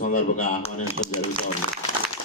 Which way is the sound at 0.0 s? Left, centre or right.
Left.